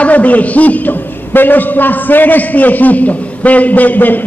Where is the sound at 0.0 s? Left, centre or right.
Left.